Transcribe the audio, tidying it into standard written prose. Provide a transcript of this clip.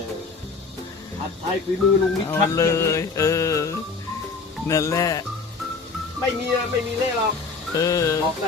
ผัดไทยฝีมือลุงมิตรครับ เอาเลย เออ นั่นแหละ ไม่มีนะไม่มีเละหรอก เออ บอก